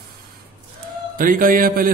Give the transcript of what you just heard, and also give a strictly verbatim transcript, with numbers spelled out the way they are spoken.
तरीका यह है, पहले।